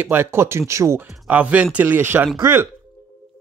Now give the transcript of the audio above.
By cutting through a ventilation grill.